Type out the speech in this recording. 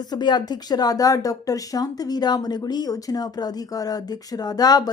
ಸಭೆಯ ಅಧ್ಯಕ್ಷರಾದ ಡಾಕ್ಟರ್ ಶಾಂತವೀರ ಮನಗುಳಿ, ಯೋಜನಾ ಪ್ರಾಧಿಕಾರ ಅಧ್ಯಕ್ಷರಾದ.